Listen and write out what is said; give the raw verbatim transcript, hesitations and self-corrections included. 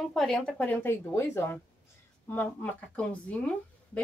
Um quarenta, quarenta e dois, ó. Uma, um macacãozinho.